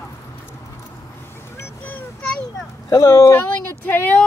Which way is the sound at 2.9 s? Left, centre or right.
Left.